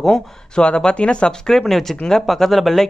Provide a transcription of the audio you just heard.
இருக்கும். ஸோ அதை பார்த்தீங்கன்னா சப்ஸ்கிரைப் பண்ணி வச்சுக்கோங்க. பக்கத்தில் பெல்.